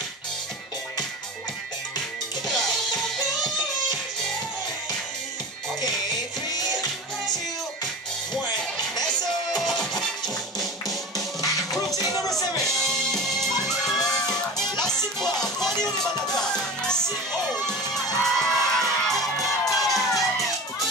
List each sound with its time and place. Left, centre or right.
2.4 s music: centre
9.8 s music: centre
11.9 s music: left
12.5 s music: centre
19.6 s crowd: centre